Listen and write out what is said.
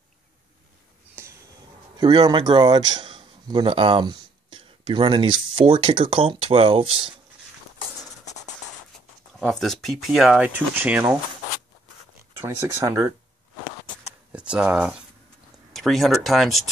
Here we are in my garage. I'm going to be running these 4 Kicker Comp 12s off this PPI 2-channel 2600. It's 300 times